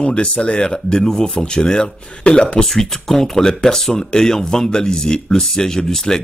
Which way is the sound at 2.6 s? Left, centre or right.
Centre.